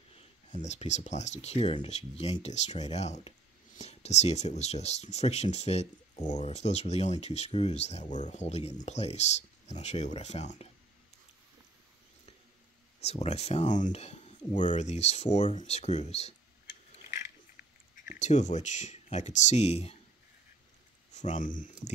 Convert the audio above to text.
and this piece of plastic here and just yanked it straight out to see if it was just friction fit or if those were the only two screws that were holding it in place. And I'll show you what I found. So what I found were these four screws, two of which I could see from the